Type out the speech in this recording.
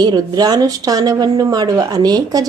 ರುದ್ರಾನುಷ್ಠಾನವನ್ನು ಮಾಡುವ ಅನೇಕ.